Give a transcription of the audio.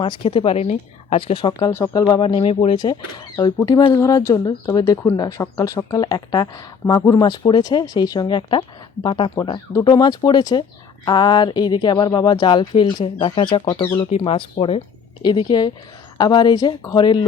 মাছ খেতে পারেনি। আজকে সকাল সকাল বাবা নেমে পড়েছে ওই পুঁটি মাছ ধরার জন্য। তবে দেখুন না, সকাল সকাল একটা মাগুর মাছ পড়েছে, সেই সঙ্গে একটা বাটাপোনা, দুটো মাছ পড়েছে। আর এইদিকে আবার বাবা জাল ফেলছে, দেখা যাক কতগুলো কি মাছ পড়ে। এদিকে আবার এই যে ঘরের।